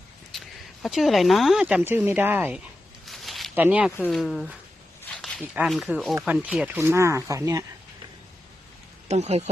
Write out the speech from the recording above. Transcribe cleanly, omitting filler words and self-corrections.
เขาชื่ออะไรนะจำชื่อไม่ได้ แต่เนี่ยคือ อีกอันคือ Opuntia tuna ค่ะเนี่ย ต้องค่อย